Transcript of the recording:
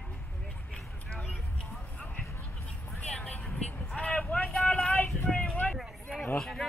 Hey, $1 ice cream. One.